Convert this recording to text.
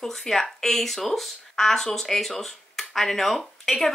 Via ASOS. ASOS, ASOS, I don't know. Ik heb